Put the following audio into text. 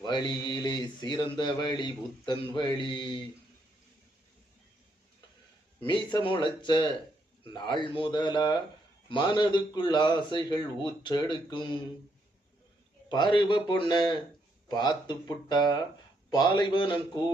வழியிலே சிறந்த வழி புத்தன் வழி. மீச முளைச்ச நாள் முதலா மனதுக்குள் ஆசைகள் ஊற்றெடுக்கும். பருவ பொண்ண பார்த்து புட்டா பாலைவனம்.